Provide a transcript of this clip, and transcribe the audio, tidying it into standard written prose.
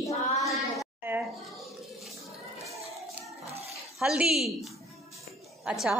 हल्दी। अच्छा।